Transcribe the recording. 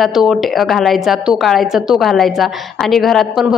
तो घालायचा, तो काढायचा, तो घालायचा. आणि घरात पण.